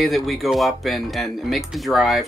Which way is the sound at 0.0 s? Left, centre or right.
Centre.